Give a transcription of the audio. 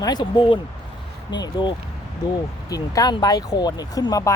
ไม้สมบูรณ์ นี่ดูกิ่งก้านใบโขดนี่ขึ้นมาใบ